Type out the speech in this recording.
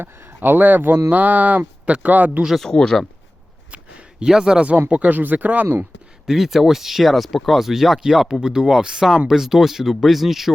Але вона така дуже схожа. Я зараз вам покажу з екрану. Дивіться, ось ще раз показую, як я побудував сам, без досвіду, без нічого.